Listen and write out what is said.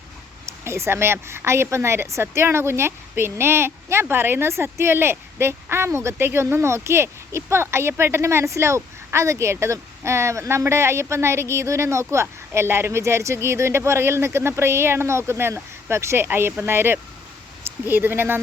ഈ സമയം അയ്യപ്പൻ നായർ, സത്യമാണോ കുഞ്ഞെ? പിന്നെ ഞാൻ പറയുന്നത് സത്യമല്ലേ? ദേ ആ മുഖത്തേക്ക് ഒന്ന് നോക്കിയേ, ഇപ്പോൾ അയ്യപ്പേട്ടന് മനസ്സിലാവും. അത് കേട്ടതും നമ്മുടെ അയ്യപ്പൻ നായർ ഗീതുവിനെ നോക്കുക. എല്ലാവരും വിചാരിച്ചു ഗീതുവിന്റെ പുറകിൽ നിൽക്കുന്ന പ്രിയയാണ് നോക്കുന്നതെന്ന്. പക്ഷേ അയ്യപ്പൻ നായർ ഗീതുവിനെ